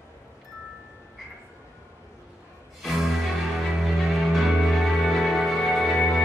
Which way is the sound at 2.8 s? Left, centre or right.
Centre.